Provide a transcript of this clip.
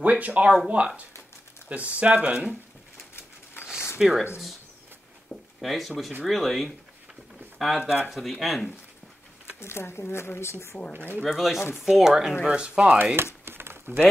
Which are what? The seven spirits. Okay, so we should really add that to the end. We're back in Revelation 4, right? Revelation 4 and verse 5.